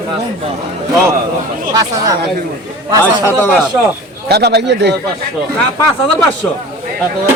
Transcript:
কাটা ভাঙিয়ে দে। 5500।